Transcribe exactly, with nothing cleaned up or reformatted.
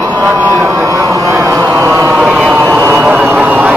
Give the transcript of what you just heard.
Construction of the middle ramp.